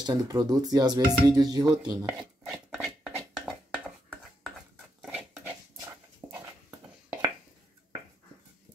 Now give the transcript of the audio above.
Testando produtos e às vezes vídeos de rotina.